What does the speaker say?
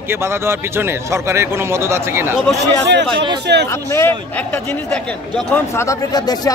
কে বাধা দেওয়ার পিছনে সরকারের কোনো মদত আছে কিনা? অবশ্যই আছে ভাই। আপনি একটা জিনিস দেখেন, যখন সাউথ আফ্রিকা দেশে।